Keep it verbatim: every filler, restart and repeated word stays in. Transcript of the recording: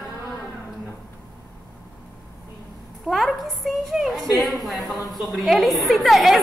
Não. Claro que sim, gente. É mesmo, é falando sobre... Ele cita.